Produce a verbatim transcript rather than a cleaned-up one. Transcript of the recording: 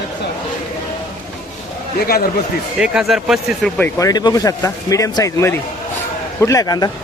एक हजार पस्तीस. एक हजार पस्तीस रुपये. क्वालिटी बघू शकता, मीडियम साईज मध्ये. कुठला आहे कांदा?